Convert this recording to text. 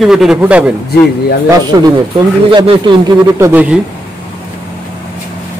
ইনকিউবেটরে ফুটাবেন? জি জি, আমি 500 ডিমের। তো আমি যদি আপনি একটু ইনকিউবেটরটা দেখি।